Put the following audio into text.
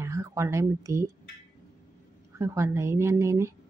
Hơi khoan lấy một tí. Hơi khoan lấy len lên ấy.